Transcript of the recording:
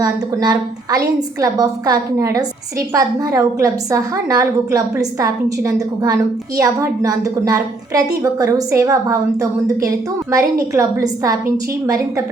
అందుకున్నారు. Alliance club of Kakinada, Shri Padmarao club సహా 4 క్లబ్బులు స్థాపించినందుకు గాను ఈ అవార్డును అందుకున్నారు. ప్రతి ఒక్కరూ సేవాభావంతో ముందుకెళుతూ మరిన్ని క్లబ్బులు స్థాపించి మరింత